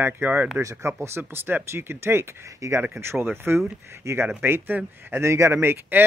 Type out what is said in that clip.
Backyard, there's a couple simple steps you can take. You got to control their food, you got to bait them, and then you got to make